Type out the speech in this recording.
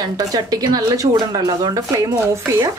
കേട്ടോ. ചട്ടിക്ക് നല്ല ചൂടുണ്ടല്ലോ, അതുകൊണ്ട് ഫ്ലെയിം ഓഫ് ചെയ്യുക.